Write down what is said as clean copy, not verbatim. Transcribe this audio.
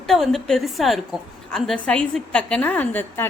வந்து பெருசாக இருக்கும். அந்த சைஸுக்கு தக்கன அந்த.